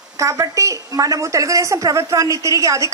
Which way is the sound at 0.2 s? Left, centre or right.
Right.